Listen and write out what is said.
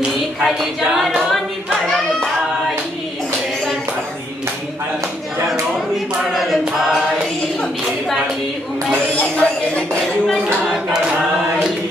खाली जारो पड़ल भाई, मेरे खाली जारो पड़ल भाई, मेरी वाली उमर। करियो ना कढ़ाई।